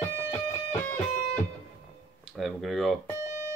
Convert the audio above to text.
And we're going to go.